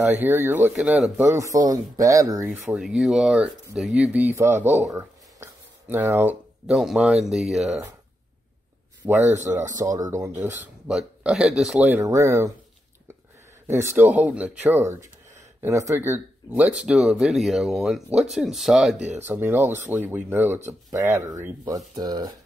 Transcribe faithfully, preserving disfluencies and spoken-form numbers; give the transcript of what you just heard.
Here you're looking at a Baofeng battery for the U R, the U B five R. Now, don't mind the uh, wires that I soldered on this, but I had this laying around and it's still holding a charge. And I figured, let's do a video on what's inside this. I mean, obviously we know it's a battery, but uh,